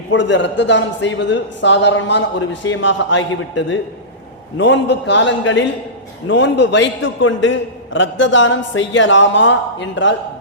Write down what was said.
இப்பொழுது இரத்த தானம் செய்வது சாதாரணமான ஒரு விஷயமாக ஆகிவிட்டது. நோன்பு காலங்களில் நோன்பு வைத்துக்கொண்டு இரத்த தானம் செய்யலாமா என்றால்